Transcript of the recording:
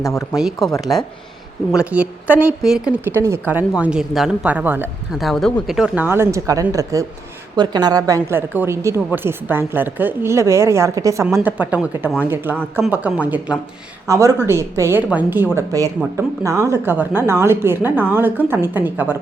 அந்த ஒரு மை கவரில் உங்களுக்கு எத்தனை பேருக்கு கிட்ட நீங்கள் கடன் வாங்கியிருந்தாலும் பரவாயில்ல. அதாவது உங்கள்கிட்ட ஒரு 4-5 கடன் இருக்குது, ஒரு கனரா பேங்க்கில் இருக்குது, ஒரு இந்தியன் ஓவர்சீஸ் பேங்க்கில் இருக்குது, இல்லை வேறு யார்கிட்டே சம்மந்தப்பட்டவங்க கிட்ட வாங்கியிருக்கலாம், அக்கம் பக்கம் வாங்கியிருக்கலாம். அவர்களுடைய பெயர், வங்கியோட பெயர் மட்டும் 4 கவர்னால் 4 பேர்னால் 4க்கும் தனித்தனி கவர்.